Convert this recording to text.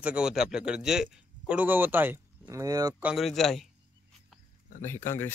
गवत आहे आपल्याकडे, जे कडू गवत आहे, म्हणजे काँग्रेस जे आहे, नाही काँग्रेस.